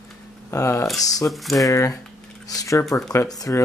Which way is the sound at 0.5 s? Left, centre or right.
Left.